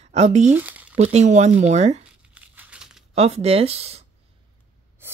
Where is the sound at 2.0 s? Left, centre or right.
Centre.